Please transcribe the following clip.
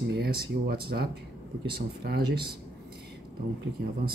SMS e o WhatsApp, porque são frágeis. Então clique em avançar.